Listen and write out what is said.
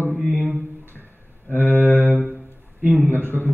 I inni, na przykład.